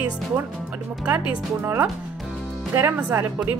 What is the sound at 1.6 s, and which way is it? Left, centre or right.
Speech, right.